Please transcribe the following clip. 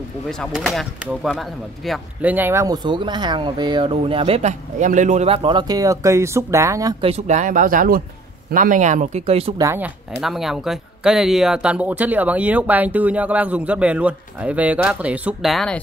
Của V6 40.000. Rồi qua mã sản phẩm tiếp theo. Lên nhanh bác một số cái mã hàng về đồ nhà bếp này. Em lên luôn cho bác, đó là cái cây xúc đá nhá. Cây xúc đá em báo giá luôn 50.000 một cái cây xúc đá nha. Đấy, 50.000 một cây. Cây này thì toàn bộ chất liệu bằng inox 304 nhá, các bác dùng rất bền luôn. Đấy, về các bác có thể xúc đá này.